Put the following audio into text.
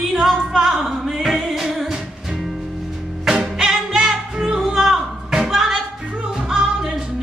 Old farming and that cruel old, well, that cruel old engineer.